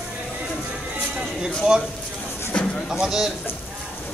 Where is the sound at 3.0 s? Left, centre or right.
Centre.